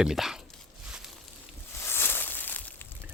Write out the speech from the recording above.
됩니다.